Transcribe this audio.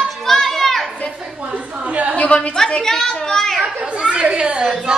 Fire! You want me to take picture? Fire!